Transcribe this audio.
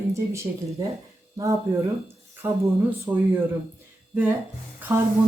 İnce bir şekilde ne yapıyorum? Kabuğunu soyuyorum ve karbon.